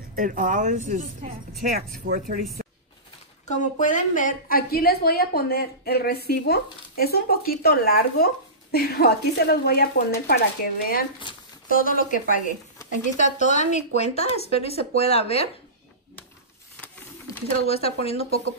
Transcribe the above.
It all is tax, 436. Como pueden ver, aquí les voy a poner el recibo. Es un poquito largo, pero aquí se los voy a poner para que vean todo lo que pagué. Aquí está toda mi cuenta, espero y se pueda ver. Aquí se los voy a estar poniendo poco.